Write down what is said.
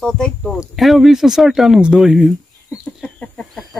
Soltei tudo. É, eu vi você soltando uns dois mesmo.